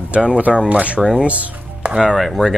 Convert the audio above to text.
Done with our mushrooms. All right, we're